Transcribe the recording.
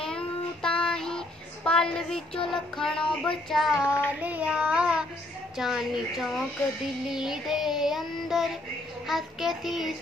ताहीं पल विचों लखनऊ बचा लिया। चांदनी चौक दिल्ली दे अंदर हस के।